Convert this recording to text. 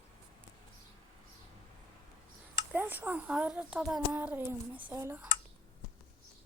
Ben şu an haritada neredeyim mesela?